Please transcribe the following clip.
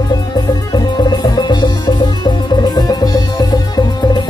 (no speech)